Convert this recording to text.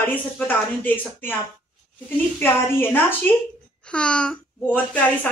साड़ी सच बता रही हूँ, देख सकते हैं आप कितनी प्यारी है ना आशी। हाँ बहुत प्यारी।